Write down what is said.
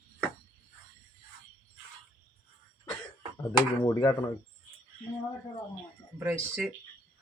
അത് മുടി കാട്ടണം. ബ്രഷ്.